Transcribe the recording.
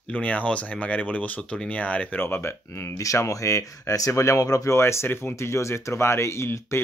L'unica cosa che magari volevo sottolineare, però vabbè, diciamo che se vogliamo proprio essere puntigliosi e trovare il pelo